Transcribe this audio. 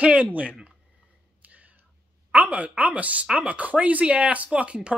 Can win. I'm a crazy ass fucking person.